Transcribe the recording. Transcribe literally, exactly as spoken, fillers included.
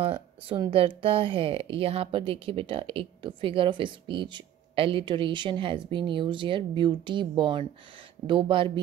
सुंदरता है। यहाँ पर देखिए बेटा, एक तो figure of speech alliteration has been used here, beauty born, दो बार।